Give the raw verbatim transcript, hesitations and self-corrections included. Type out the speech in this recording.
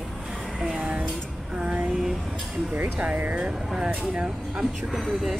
And I am very tired, but you know, I'm trooping through this.